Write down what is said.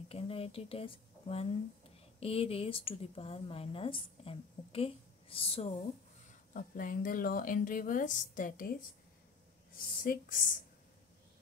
I can write it as 1 a raised to the power minus m. Okay, so applying the law in reverse, that is 6.